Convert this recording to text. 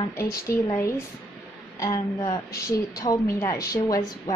HD lace, and she told me that she was